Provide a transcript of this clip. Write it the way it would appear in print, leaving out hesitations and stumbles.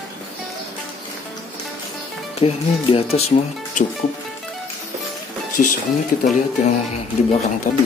Oke, ini di atas semua cukup. Sisanya kita lihat yang di belakang tadi.